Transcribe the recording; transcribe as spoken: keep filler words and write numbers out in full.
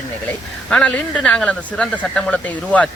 ஆனால் இன்று நாங்கள் அந்த சிறந்த சட்டமூலத்தை உருவாக்கி.